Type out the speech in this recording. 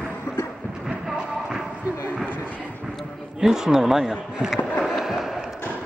Idź normalnie.